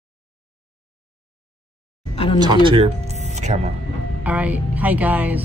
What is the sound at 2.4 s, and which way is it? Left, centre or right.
Speech, centre.